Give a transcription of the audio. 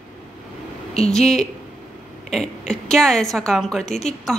ये क्या ऐसा काम करती थी?